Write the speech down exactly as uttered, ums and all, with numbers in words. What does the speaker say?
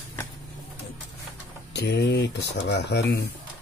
Oke, kesalahan.